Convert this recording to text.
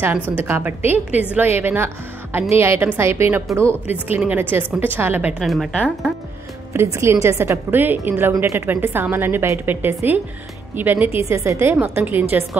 Chance ఉంది కాబట్టి ఫ్రిడ్జ్లో ఏవైనా అన్ని ఐటమ్స్ అయిపోయినప్పుడు ఫ్రిడ్జ్ క్లీనింగ్ అనేది చేసుకుంటే చాలా బెటర్ అనమాట. ఫ్రిడ్జ్ క్లీన్ చేసేటప్పుడు ఇందులో ఉండేటటువంటి సామానాన్ని బయట పెట్టేసి ఇవన్నీ తీసేసి అయితే మొత్తం క్లీన్ చేసుకోవాలి.